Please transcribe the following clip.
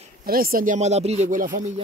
Adesso andiamo ad aprire quella famiglia.